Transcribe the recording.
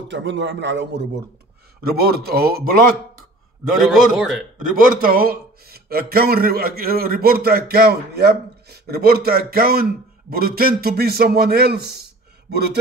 اعمل له، اعمل على امه report. Report اهو، block ده. report. They'll report it. Report اهو، account report account يا ابني، report account pretend to be someone else. Pretend.